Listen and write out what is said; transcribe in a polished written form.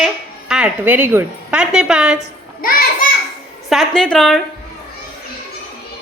8. Very good. 5 ને 5? 7 ને 3?